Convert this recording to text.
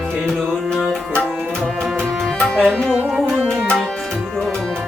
খেলো না কোয়ার এমন নিঠুর।